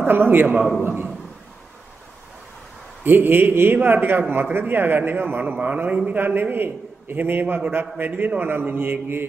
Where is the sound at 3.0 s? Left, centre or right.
Right.